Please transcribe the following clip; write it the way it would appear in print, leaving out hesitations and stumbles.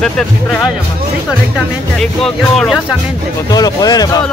73 años, ma. Sí, correctamente. Y con todos los poderes, ma.